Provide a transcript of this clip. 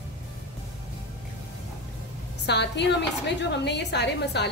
साथ ही हम इसमें जो हमने ये सारे मसाले